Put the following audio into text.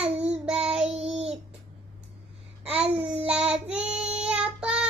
البيت الذي.